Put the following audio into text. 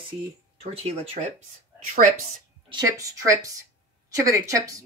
Tortilla trips, chips, trips, chippity chips.